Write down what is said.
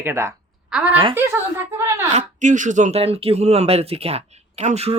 কেডা? আমার আত্মীয় স্বজন থাকতে পারে না? আত্মীয় স্বজন, তাই আমি কি শুনলাম বাইরে থেকে কাম শুরু।